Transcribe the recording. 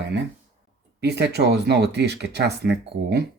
Після чого знову трішки часнику.